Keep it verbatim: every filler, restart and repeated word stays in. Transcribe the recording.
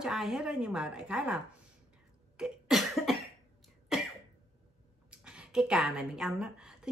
Cho ai hết á, nhưng mà đại khái là cái cái cà này mình ăn á, thứ.